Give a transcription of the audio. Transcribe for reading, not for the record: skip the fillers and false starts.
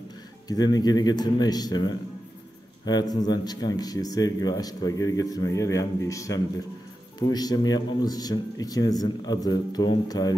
Gideni geri getirme işlemi, hayatınızdan çıkan kişiyi sevgi ve aşkla geri getirmeye yarayan bir işlemdir. Bu işlemi yapmamız için ikinizin adı, doğum tarihi,